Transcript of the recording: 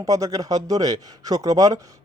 সম্পাদকের হাত ধরে শুক্রবার।